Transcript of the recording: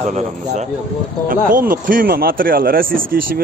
Polni quyma material, российский.